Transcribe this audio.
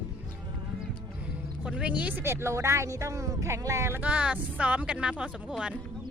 คนวิ่ง 21 โลได้นี่ต้องแข็งแรงแล้วก็ซ้อมกันมาพอสมควร